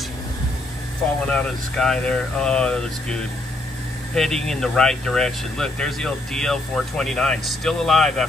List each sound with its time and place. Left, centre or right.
1.2 s speech: centre